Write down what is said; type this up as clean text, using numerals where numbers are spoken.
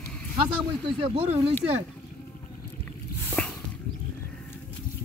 কাঁচা মরিচ লইছে, বড় লইছে।